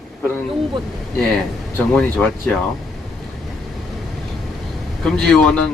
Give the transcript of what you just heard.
그런 용본대. 예, 정원이 좋았지요. 금지원은.